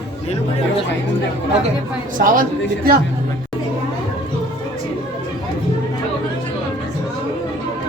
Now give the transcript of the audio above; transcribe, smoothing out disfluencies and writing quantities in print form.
Okay Sawant Nithya.